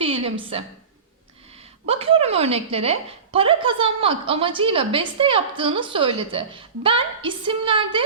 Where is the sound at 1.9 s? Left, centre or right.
Centre.